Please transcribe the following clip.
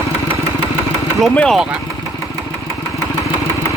ลมไม่ออกอ่ะ